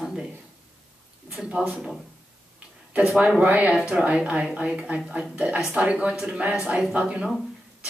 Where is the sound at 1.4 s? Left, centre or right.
Centre.